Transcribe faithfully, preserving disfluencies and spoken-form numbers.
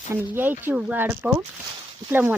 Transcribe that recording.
आणि यायची वाट पाहून आपल्या.